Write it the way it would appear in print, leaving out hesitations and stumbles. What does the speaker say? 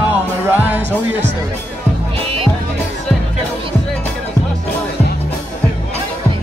On the rise, oh yes there is.